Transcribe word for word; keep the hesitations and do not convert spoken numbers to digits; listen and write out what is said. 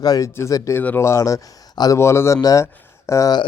കഴിച്ച് സെറ്റ് ചെയ്തിട്ടുള്ളതാണ്. അതുപോലെ തന്നെ.